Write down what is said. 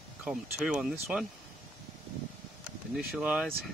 COM2 on this one. Initialize.